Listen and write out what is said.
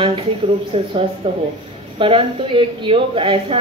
मानसिक रूप से स्वस्थ हो, परंतु एक योग ऐसा।